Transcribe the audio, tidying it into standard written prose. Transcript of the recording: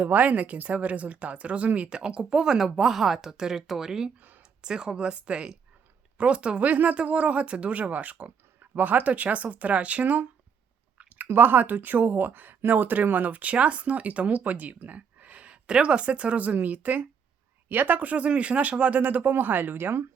Впливає на кінцевий результат. Розумієте, окуповано багато територій цих областей. Просто вигнати ворога — це дуже важко. Багато часу втрачено, багато чого не отримано вчасно і тому подібне. Треба все це розуміти. Я також розумію, що наша влада не допомагає людям.